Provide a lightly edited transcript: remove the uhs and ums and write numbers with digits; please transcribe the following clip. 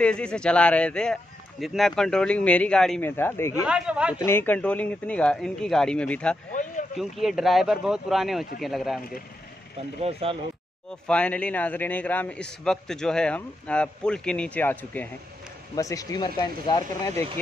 तेज़ी से चला रहे थे, जितना कंट्रोलिंग मेरी गाड़ी में था देखिए उतनी ही कंट्रोलिंग इनकी गाड़ी में भी था, क्योंकि ये ड्राइवर बहुत पुराने हो चुके हैं लग रहा है मुझे। 15 साल हो। तो फाइनली नाज़रीन इकराम इस वक्त जो है हम पुल के नीचे आ चुके हैं, बस स्टीमर का इंतज़ार कर रहे हैं। देखिए।